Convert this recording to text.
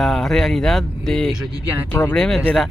Realidad de problema de la.